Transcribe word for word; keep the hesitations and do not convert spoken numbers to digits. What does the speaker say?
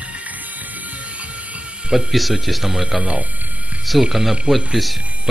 Подписывайтесь на мой канал. Ссылка на подпись.